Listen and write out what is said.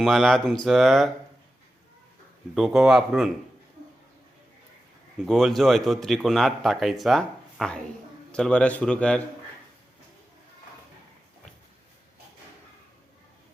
तुम्हाला तुमचं डोकं वापरून गोल जो आहे तो त्रिकोणात टाकायचा आहे. चल बरं, सुरू कर.